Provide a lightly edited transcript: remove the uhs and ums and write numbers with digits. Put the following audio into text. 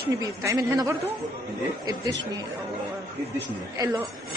بيتعمل هنا برضو؟ الايه؟ الدشني أو إيه الدشني ده؟ اللي.